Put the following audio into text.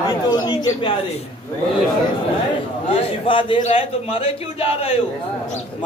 ये तो उन्हीं के प्यारे हैं। ये शिफा दे रहे हैं तो मरे क्यों जा रहे हो?